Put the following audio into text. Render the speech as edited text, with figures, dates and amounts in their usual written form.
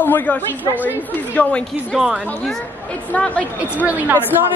Oh my gosh, he's going. Wait, can I show you something? He's going. He's gone. This color, it's not like, it's really not. It's not